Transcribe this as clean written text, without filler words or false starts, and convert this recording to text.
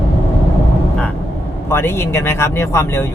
อ่ะ พอได้ยินกันไหมครับเนี่ยความเร็วอยู่